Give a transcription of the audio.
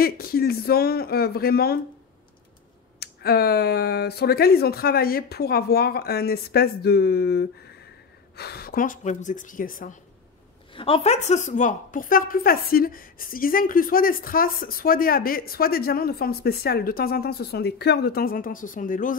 Et qu'ils ont vraiment... sur lequel ils ont travaillé pour avoir un espèce de... Comment je pourrais vous expliquer ça? En fait, bon, pour faire plus facile, ils incluent soit des strass, soit des AB, soit des diamants de forme spéciale. De temps en temps, ce sont des cœurs, de temps en temps, ce sont des losanges.